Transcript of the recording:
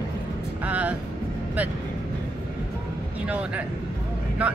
But you know, not